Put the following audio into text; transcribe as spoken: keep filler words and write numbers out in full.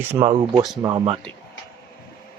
Maubos mga kamatik.